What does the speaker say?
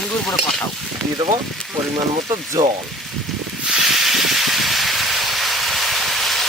সুন্দর করে কষাও। দিয়ে দেবো পরিমাণ মতো জল।